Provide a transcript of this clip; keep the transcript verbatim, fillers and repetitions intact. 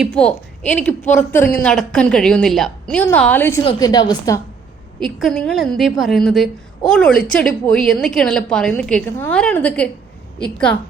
ഇപ്പോൾ എനിക്ക് പുറത്തിറങ്ങി നടക്കാൻ കഴിയുന്നില്ല. നീ ഒന്ന് ആലോചിച്ച് നോക്ക് എന്റെ അവസ്ഥ. ഇക്ക, നിങ്ങൾ എന്തേ പറയുന്നത്? ഓൾ ഒളിച്ചോടി പോയി എന്നൊക്കെയാണല്ലോ പറയുന്നത് കേൾക്കുന്നത്. ആരാണിതൊക്കെ? ഇക്ക.